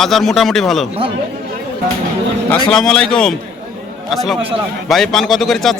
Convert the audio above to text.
বাজার মোটামুটি ভালো। আসসালামু আলাইকুম। আসসালাম ভাই, পান কত করে চাচ্ছেন?